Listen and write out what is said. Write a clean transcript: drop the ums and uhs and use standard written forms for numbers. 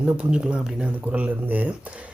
என்ன புரிஞ்சுக்கலாம் அப்படின்னா, அந்த குறள்லேருந்து.